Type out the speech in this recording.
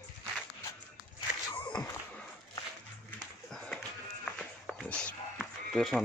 Persona.